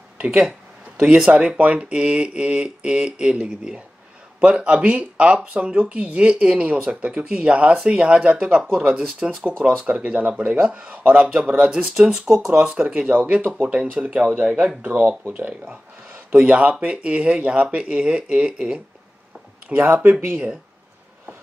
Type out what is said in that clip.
ठीक है, तो ये सारे point A A A A लिख दिए। पर अभी आप समझो कि ये ए नहीं हो सकता, क्योंकि यहां से यहां जाते हो आपको रेजिस्टेंस को क्रॉस करके जाना पड़ेगा, और आप जब रेजिस्टेंस को क्रॉस करके जाओगे तो पोटेंशियल क्या हो जाएगा, ड्रॉप हो जाएगा। तो यहाँ पे ए है, यहाँ पे ए है, ए ए, यहाँ पे बी है।